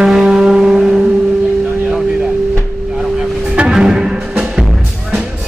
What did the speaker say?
Don't do that. I don't have any.